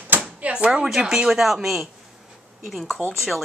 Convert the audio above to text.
Yes, where would you be without me? Eating cold chili.